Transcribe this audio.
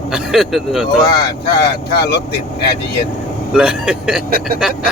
เพราะว่าถ้ารถติดแอร์จะเย็น เลย